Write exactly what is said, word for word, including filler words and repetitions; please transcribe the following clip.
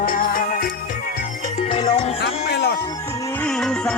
ไปลง หักไม่หลอด สีส